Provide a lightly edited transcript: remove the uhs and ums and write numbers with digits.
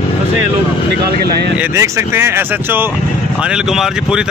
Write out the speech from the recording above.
फंसे हैं लोग निकाल के लाए हैं। ये देख सकते हैं SHO Anil Kumar ji पूरी।